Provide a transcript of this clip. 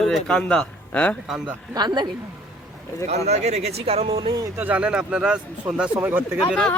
কান্দা। হ্যাঁ, কান্দা। কান্দাকে রেখেছি, কারণ উনি তো জানেন আপনারা সন্ধ্যার সময় ঘর থেকে বেরোয়।